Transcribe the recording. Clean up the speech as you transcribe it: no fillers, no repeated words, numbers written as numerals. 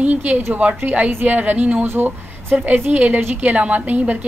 नहीं कि जो वाटरी आइज़ या रनी नोज़ हो, सिर्फ ऐसी ही एलर्जी की अलामत नहीं, बल्कि।